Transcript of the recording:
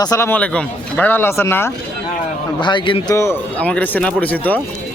আসসালামু আলাইকুম ভাই, ভালো আছেন না? ভাই কিন্তু আমাদের চেনা পরিচিত।